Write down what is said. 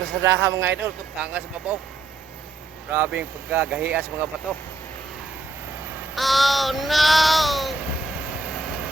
Sa daha mga idol, tanga sa babaw. Grabe yung pagkagahias mga bato. Oh no!